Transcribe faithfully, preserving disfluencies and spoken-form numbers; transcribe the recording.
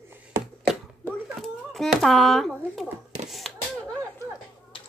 풍자.